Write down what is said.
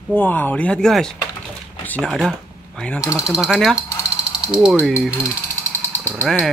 Wow, lihat guys. Di sini ada mainan tembak-tembakan ya. Woi, keren.